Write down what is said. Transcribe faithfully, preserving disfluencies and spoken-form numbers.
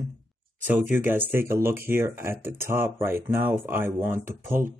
So if you guys take a look here at the top right now, if I want to pull